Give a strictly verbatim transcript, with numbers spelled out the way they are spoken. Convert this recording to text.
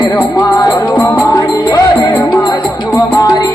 Perumal. சொருவமாகிய Perumal. சொருவமாரி.